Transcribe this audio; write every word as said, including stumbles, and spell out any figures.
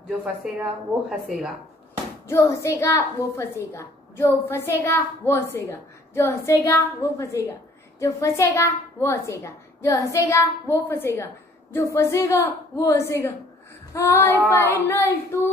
जो फंसेगा वो हंसेगा। जो हंसेगा वो फंसेगा, जो फंसेगा वो हंसेगा, जो हंसेगा वो फंसेगा, जो फंसेगा वो हंसेगा, जो हंसेगा वो फंसेगा, जो फंसेगा वो हंसेगा। हाँ, फाइनल टू।